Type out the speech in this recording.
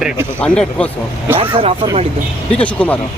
100 ಕ್ರೋರ್ಸು. ಯಾರು sir offer ಮಾಡಿದ್ದು? ಡಿ.ಕೆ. ಶಿವಕುಮಾರ್.